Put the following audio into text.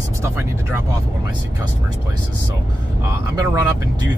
Some stuff I need to drop off at one of my seed customers' places. So I'm gonna run up and do